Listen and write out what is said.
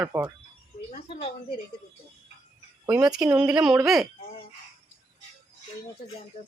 পর কই মাছ কি নুন দিলে মরবে? হ্যাঁ, কই মাছের জ্যান্ত।